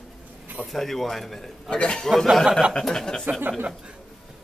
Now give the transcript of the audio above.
I'll tell you why in a minute. Okay. Well done.